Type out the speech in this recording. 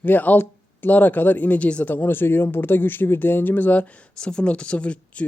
Ve altlara kadar ineceğiz zaten, onu söylüyorum. Burada güçlü bir direncimiz var. 0.0.